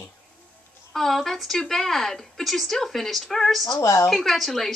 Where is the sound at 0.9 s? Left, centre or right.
Centre.